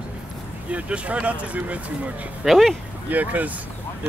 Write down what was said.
Yeah, just try not to zoom in too much. Really? Yeah, because.